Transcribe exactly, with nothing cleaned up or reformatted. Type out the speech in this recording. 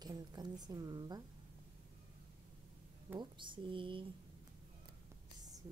Kelkan Simba. Whoopsie.